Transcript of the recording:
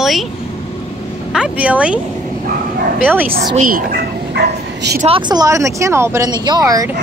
Billy. Hi, Billy. Billy's sweet. She talks a lot in the kennel, but in the yard,